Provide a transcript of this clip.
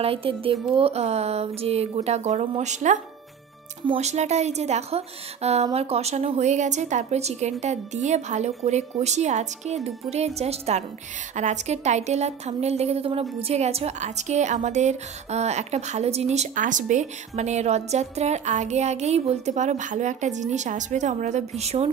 কড়াইতে দেবো যে গোটা গরম মশলা। মশলাটা এই যে দেখো আমার কষানো হয়ে গেছে। তারপরে চিকেনটা দিয়ে ভালো করে কষিয়ে আজকে দুপুরে জাস্ট দারুণ। আর আজকের টাইটেল আর থাম্বনেল দেখে তো তোমরা বুঝে গেছো আজকে আমাদের একটা ভালো জিনিস আসবে, মানে রথযাত্রার আগে আগেই বলতে পারো ভালো একটা জিনিস আসবে। তো আমরা তো ভীষণ।